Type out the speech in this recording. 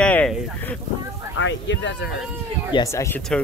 Alright, give that to her. Yes, I should totally.